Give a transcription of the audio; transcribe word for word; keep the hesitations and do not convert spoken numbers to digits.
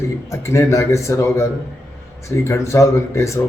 శ్రీ అక్కినేని నాగేశ్వరరావు గారు, శ్రీ ఘంటసాల వెంకటేశ్వరరావు.